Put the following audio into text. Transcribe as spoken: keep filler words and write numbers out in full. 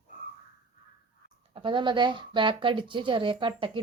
അപ്പം നമ്മുടെ ബാക്ക് അടിച്ച് ചെറിയ കട്ടൊക്കെ.